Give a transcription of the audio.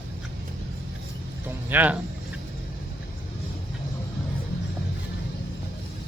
ตรงเนี้ย